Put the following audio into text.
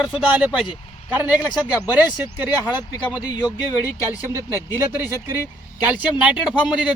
सुद्धा आले पाहिजे. कारण एक लक्षात घ्या, बरेच शेतकरी हळद पिकामध्ये योग्य वेळी कॅल्शियम देत नाहीत. दिलं तरी शेतकरी कॅल्शियम नायट्रेट फॉर्ममध्ये देत.